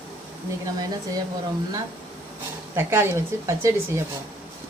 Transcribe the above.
இன்றைக்கி நம்ம என்ன செய்ய போகிறோம்னா, தக்காளி வச்சு பச்சடி செய்ய போகிறோம்.